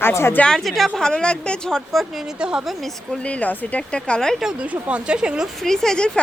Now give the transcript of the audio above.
আচ্ছা, যার যেটা ভালো লাগবে ঝটপট নিয়ে নিতে হবে, মিস করলেই লস। এটা একটা কালার, এটাও 250। এগুলো ফ্রি সাইজের।